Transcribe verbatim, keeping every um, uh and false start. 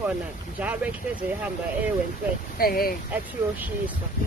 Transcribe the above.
Khona njalo ehlezi ehamba eWentworth Ehe. Athi uyoshiswa.